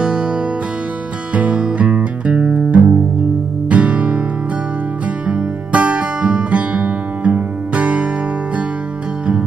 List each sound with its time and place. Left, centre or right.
0.0 s music: centre
1.3 s music: right
5.2 s music: right